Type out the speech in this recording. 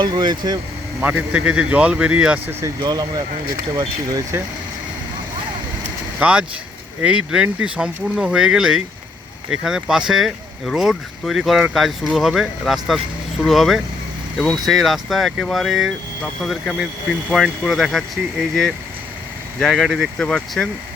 রয়েছে, মাটির থেকে যে জল বেরিয়ে আসছে সেই জল আমরা এখনও দেখতে পাচ্ছি রয়েছে। কাজ এই ড্রেনটি সম্পূর্ণ হয়ে গেলেই এখানে পাশে রোড তৈরি করার কাজ শুরু হবে, রাস্তা শুরু হবে এবং সেই রাস্তা একেবারে আপনাদেরকে আমি পিন পয়েন্ট করে দেখাচ্ছি। এই যে জায়গাটি দেখতে পাচ্ছেন।